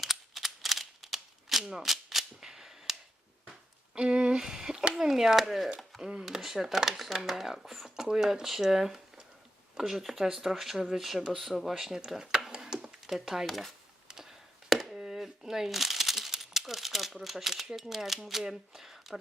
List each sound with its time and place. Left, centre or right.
0.0 s a sound: centre
3.9 s speech: right
12.5 s a sound: centre
13.1 s speech: centre
13.5 s speech: centre
14.1 s chop: centre
14.9 s chopping: centre
15.2 s crumpling: centre
18.3 s speech: centre